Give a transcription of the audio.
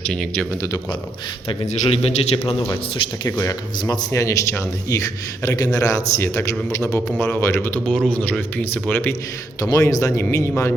Gdzieniegdzie będę dokładał. Tak więc jeżeli będziecie planować coś takiego jak wzmacnianie ścian, ich regenerację, tak żeby można było pomalować, żeby to było równo, żeby w piwnicy było lepiej, to moim zdaniem minimalnie